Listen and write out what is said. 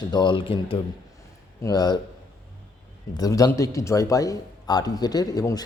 দল কিন্তু দুর্দান্ত একটি জয় পায় 8 উইকেটের এবং।